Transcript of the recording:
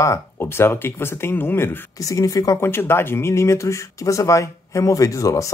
Observa aqui que você tem números que significam a quantidade em milímetros que você vai remover de isolação.